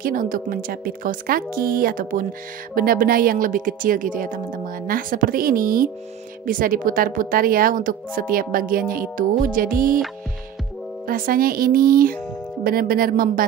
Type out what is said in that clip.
Mungkin untuk mencapit kaos kaki ataupun benda-benda yang lebih kecil gitu ya teman-teman. Nah, seperti ini bisa diputar-putar ya untuk setiap bagiannya itu. Jadi rasanya ini benar-benar membantu.